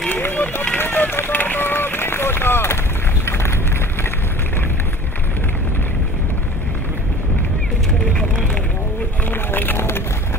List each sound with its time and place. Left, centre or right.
0.1 s run: left
8.1 s vehicle: centre
9.3 s run: left